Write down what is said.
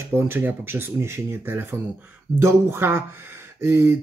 Połączenia poprzez uniesienie telefonu do ucha.